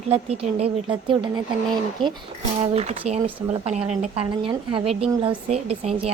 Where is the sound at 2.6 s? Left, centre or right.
Right.